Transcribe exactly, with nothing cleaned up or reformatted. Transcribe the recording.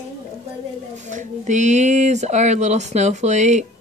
These are little snowflakes.